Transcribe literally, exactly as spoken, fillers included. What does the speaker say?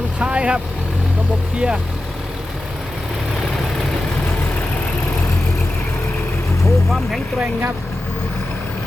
ท้ายครับ ระบบเกียร์ โชว์ความแข็งแกร่งครับ